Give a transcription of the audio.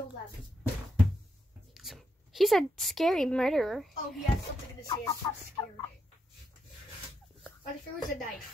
He's a scary murderer. Oh, he has something in his hand. He's scared. What if it was a knife?